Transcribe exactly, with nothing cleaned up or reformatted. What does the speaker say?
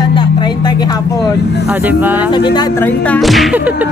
thirty gihapon. O, diba? Sa gitna, thirty.